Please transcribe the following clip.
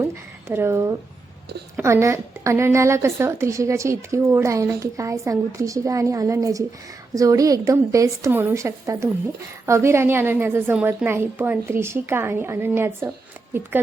तर अनन्याला कसं त्रिशिकाची इतकी ओढ आहे ना की काय सांगू. त्रिशिका आणि अनन्याची जोडी एकदम बेस्ट म्हणू शकता तुम्ही. अबीर आणि अनन्याचं जमत नाही, पण त्रिशिका आणि अनन्याचं इतकं.